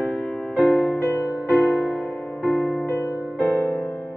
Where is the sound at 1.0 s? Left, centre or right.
Left.